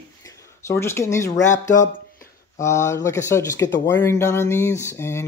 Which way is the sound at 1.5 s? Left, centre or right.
Left.